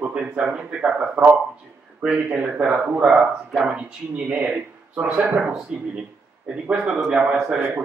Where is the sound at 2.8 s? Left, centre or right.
Centre.